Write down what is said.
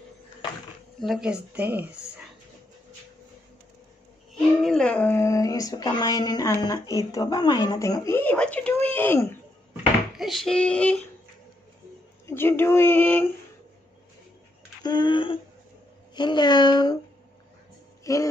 Look at this. Ini loh yang suka mainin anak itu. Apa mainan tengok. Ih, what you doing? Kashi. What you doing? Hello.